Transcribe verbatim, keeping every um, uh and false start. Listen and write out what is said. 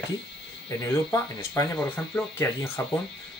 Aquí, en Europa, en España, por ejemplo, que allí en Japón.